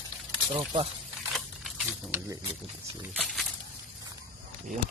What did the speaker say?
Tropa. Maglilikod kasi. Yun.